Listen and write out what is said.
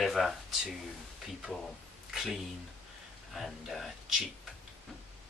Deliver to people clean and cheap.